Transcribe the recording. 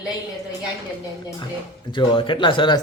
લઈ લે તો યાન યાન યાન યાન રે. જો કેટલા સરસ.